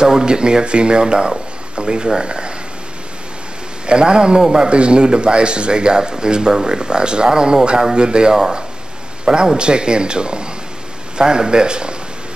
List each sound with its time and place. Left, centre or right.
0.0 s speech: right
3.8 s speech: right
8.3 s speech: centre
9.2 s speech: right